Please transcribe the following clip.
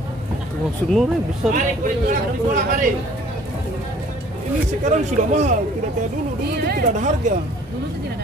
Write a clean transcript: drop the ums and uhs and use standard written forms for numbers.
Maksud murah besar. Ini sekarang sudah mahal, tidak kayak dulu. Dulu itu tidak ada harga. Dulu itu tidak ada.